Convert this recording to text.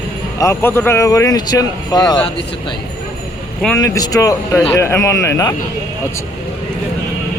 কত টাকা করে নিচ্ছেন? যা দিচ্ছে তাই। কোনো নির্দিষ্ট এমন নাই না? আচ্ছা।